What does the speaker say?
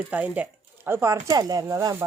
അതിന്റെ അത് പറിച്ചല്ലായിരുന്നു, അതാ.